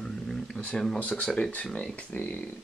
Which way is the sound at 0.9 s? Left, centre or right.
Left.